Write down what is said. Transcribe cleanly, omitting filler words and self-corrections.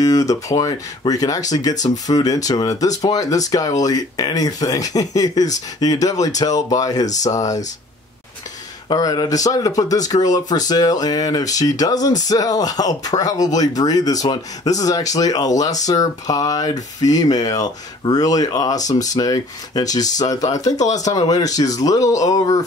The point where you can actually get some food into him. And at this point, this guy will eat anything. You can definitely tell by his size. All right, I decided to put this girl up for sale, and if she doesn't sell, I'll probably breed this one. This is actually a lesser pied female. Really awesome snake. And she's, I think the last time I weighed her, she's a little over